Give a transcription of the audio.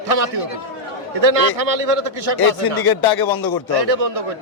থামাতে হবে। এদের না থামালি পরে তো কৃষক এই সিন্ডিকেটটা আগে বন্ধ করতে হবে। এটা বন্ধ করতে।